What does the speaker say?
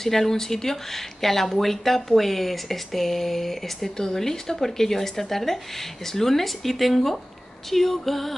Ir a algún sitio que a la vuelta pues esté todo listo, porque yo esta tarde es lunes y tengo yoga.